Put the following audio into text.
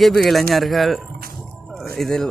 இளைஞர்கள் இதில்.